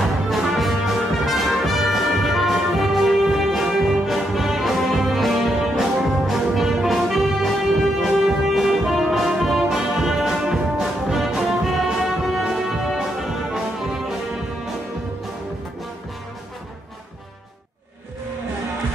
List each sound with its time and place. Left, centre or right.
0.0 s music: centre